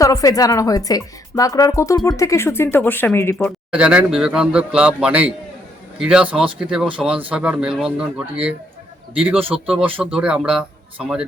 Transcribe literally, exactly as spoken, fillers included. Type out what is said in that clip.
তরফে জানানো হয়েছে। বাঁকুড়ার কোতুলপুর থেকে সুচিন্ত গোস্বামীর রিপোর্ট। জানেন, বিবেকানন্দ ক্লাব মানেই ক্রীড়া, সংস্কৃতি এবং সমাজসেবার মেলবন্ধন ঘটিয়ে দীর্ঘ সত্তর বছর ধরে আমরা সমাজের।